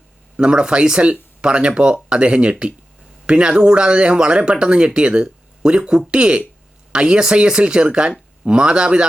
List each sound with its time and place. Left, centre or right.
0.3 s speech: centre